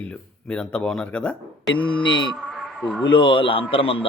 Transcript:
మీరంతా బాగున్నారు కదా. ఎన్ని పువ్వులో లాంతరమంద.